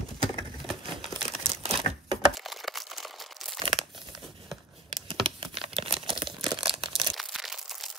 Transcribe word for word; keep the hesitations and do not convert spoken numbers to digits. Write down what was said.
(no speech)